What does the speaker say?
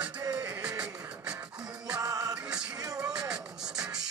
Day. Who are these heroes to